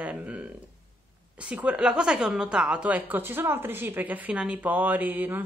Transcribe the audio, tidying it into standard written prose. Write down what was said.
La cosa che ho notato, ecco, ci sono altre ciprie che affinano i pori, non